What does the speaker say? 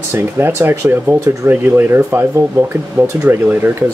Heatsink. That's actually a voltage regulator, 5-volt voltage regulator, because